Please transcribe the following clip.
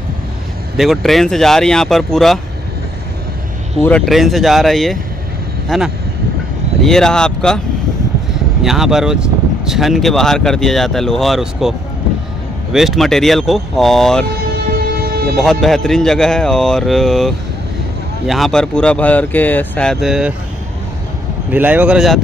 देखो ट्रेन से जा रही है यहाँ पर, पूरा पूरा ट्रेन से जा रहा है ये, है ना। और ये रहा आपका, यहाँ पर वो छन के बाहर कर दिया जाता है लोहा और उसको वेस्ट मटेरियल को। और ये बहुत बेहतरीन जगह है। और यहाँ पर पूरा भर के शायद भिलाई वगैरह जाता।